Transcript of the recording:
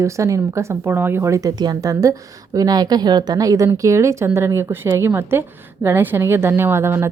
ದಿವಸ ನಿನ್ನ ಮುಖ ಸಂಪೂರ್ಣವಾಗಿ ಹೊಳಿತೈತಿ ಅಂತಂದು ವಿನಾಯಕ ಹೇಳ್ತಾನೆ. ಇದನ್ನು ಕೇಳಿ ಚಂದ್ರನಿಗೆ ಖುಷಿಯಾಗಿ ಮತ್ತು ಗಣೇಶನಿಗೆ ಧನ್ಯವಾದವನ್ನು.